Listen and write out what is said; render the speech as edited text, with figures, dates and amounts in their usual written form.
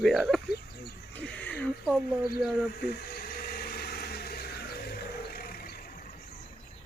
Yarabbim. Allah'ım yarabbim.